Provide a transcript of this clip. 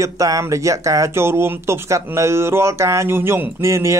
តាមរយៈការចូលរួមទប់ស្កាត់នៅរាល់ការញុះញង់នានា។